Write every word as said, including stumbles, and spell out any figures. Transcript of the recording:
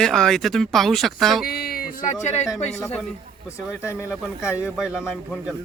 अ, इथे तुम्ही पाहू शकता. सगळी लाचार आहेत टायमिंगला पण पैशासाठी. पुसेगाव टायमिंगला पण काही बैलांना आम्ही फोन केला.